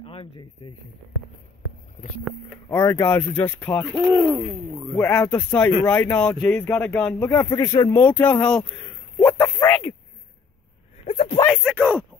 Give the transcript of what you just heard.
I'm Jaystation. Alright guys, we just caught. We're at the site right now. Jay's got a gun. Look at that freaking shirt. Motel Hell. What the frig? It's a bicycle!